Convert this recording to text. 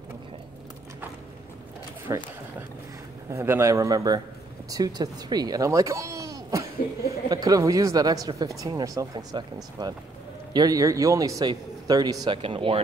Okay. Right. And then I remember 2 to 3, and I'm like, oh, I could have used that extra 15 or something seconds, but you only say 30-second warning.